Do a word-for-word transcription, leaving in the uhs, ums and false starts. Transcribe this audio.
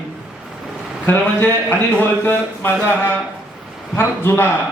खरं म्हणजे अनिल होळकर माझा हा फार जुना.